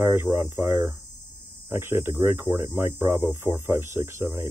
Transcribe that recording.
Tires were on fire. Actually at the grid coordinate Mike Bravo 45678.